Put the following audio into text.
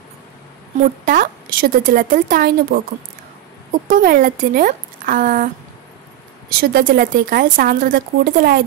മുട്ട ശുദ്ധജലത്തിൽ താഴ്ന്നു പോകും. ഉപ്പുവെള്ളത്തിന് ശുദ്ധജലത്തേക്കാൾ സാന്ദ്രത കൂടുതലായത്.